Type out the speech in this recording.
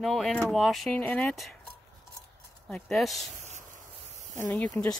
No inner washing in it, like this. And then you can just